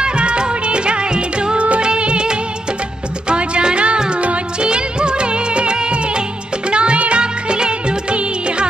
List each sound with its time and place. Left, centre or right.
0.0 s music of bollywood: right
3.3 s music: right
4.6 s music of bollywood: right
6.7 s music: right